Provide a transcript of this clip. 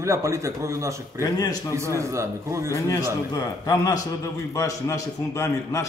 Земля полита кровью наших предков. и Конечно, да. слезами, кровью и слезами. Конечно, Да. Там наши родовые башни, наши фундамент, наш.